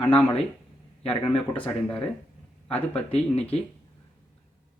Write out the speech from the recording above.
அண்ணாமலை ஏற்கனவே குற்றம் சாட்டியிருந்தார். அது பற்றி இன்றைக்கி.